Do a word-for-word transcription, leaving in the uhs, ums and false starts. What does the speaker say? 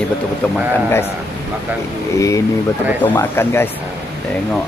Betul-betul makan, guys. Makan. Ini betul-betul makan, guys. Tengok.